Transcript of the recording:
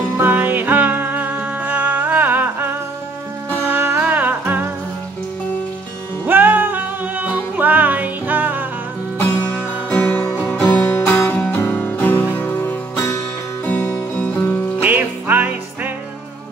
My heart. Whoa, my heart. If I stand.